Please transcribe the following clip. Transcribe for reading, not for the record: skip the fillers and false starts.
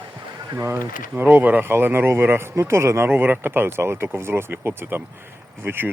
На роверах, але на роверах, ну, тоже на роверах катаються, але только взрослі хлопці там.